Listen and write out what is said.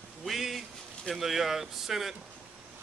We in the Senate